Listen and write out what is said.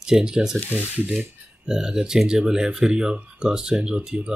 Change कर सकते हैं इसकी डेट, अगर चेंजेबल है, free of cost change होती है तो।